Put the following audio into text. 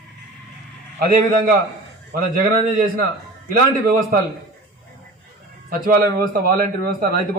అదేవిధంగా మన జగనన్న చేసిన ఇలాంటి వ్యవస్థలు, సచివాలయ వ్యవస్థ, వాలంటీర్ వ్యవస్థ, రైతు.